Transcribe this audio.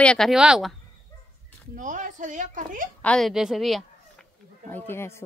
¿Ya carrió agua? No, ese día carrió. Ah, desde ese día. Ahí tiene su.